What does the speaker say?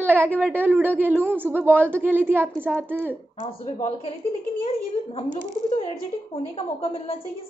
लगा के बैठे हो, लूडो खेलूं? सुबह बॉल तो खेली थी आपके साथ। हाँ, सुबह बॉल खेली थी, लेकिन यार ये भी हम लोगों को भी तो एनर्जेटिक होने का मौका मिलना चाहिए।